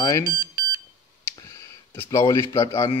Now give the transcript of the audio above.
Ein. Das blaue Licht bleibt an.